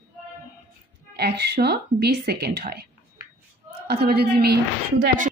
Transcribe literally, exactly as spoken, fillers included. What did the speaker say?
একশো বিশ সেকেন্ড হয়। অথবা যদি তুমি শুধু একশো।